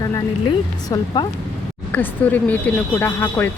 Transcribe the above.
ನಾನಿಲ್ಲಿ ಸ್ವಲ್ಪ ಕಸ್ತೂರಿ ಮೇಥಿನೂ ಕೂಡ ಹಾಕೊಳ್ತಾ.